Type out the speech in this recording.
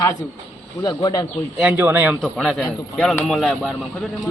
સાચું પૂરા ગોડાન ખોઈ. એન જેવો નહીં, આમ તો ભણે છે. એમ તો પેલો નંબર લાવે 12માં, ખબર છે?